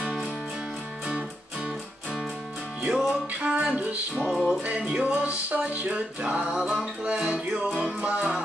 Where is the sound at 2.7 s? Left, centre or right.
Right.